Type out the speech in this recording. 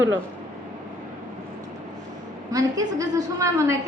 হলো। মানে কিছু কিছু সময় মনে।